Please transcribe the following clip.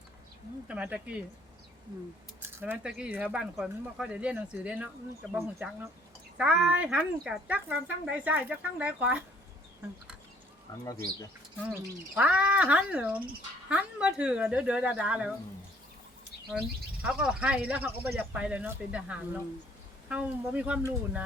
สมัยตะกี้ อืม สมัยตะกี้แถวบ้านคนมันบ่ค่อยได้เรียนหนังสือเด้เนาะมันก็บ่ฮู้จักเนาะซ้ายหันกะจักลำทางใดซ้ายจักทางใดขวา อันมาถือจ้ะ ขวาหันเหรอหันมาถือเด้อเด้อดาดาแล้ว เขาก็ให้แล้วเขาก็บ่อยากไปเลยเนาะเป็นทหารเนาะ เขาบ่มีความรู้นะ